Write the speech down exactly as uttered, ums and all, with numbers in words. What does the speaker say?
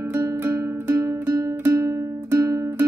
(no speech)